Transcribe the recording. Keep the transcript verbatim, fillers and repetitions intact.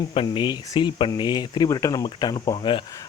பண்ணி சீல் பண்ணி திருப்பி ரிட்டன் நம்மக்கிட்ட அனுப்புவாங்க.